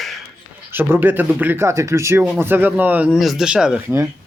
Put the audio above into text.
Щоб робити дублікати ключів, ну, це видно не з дешевих, ні?